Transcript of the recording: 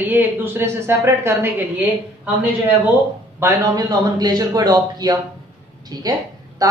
लिए, एक दूसरे से सेपरेट करने के लिए हमने जो है वो बाइनोमियल नॉमेनक्लेचर को अडॉप्ट किया, ठीक है।